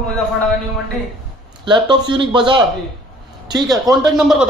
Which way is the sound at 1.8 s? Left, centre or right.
Centre.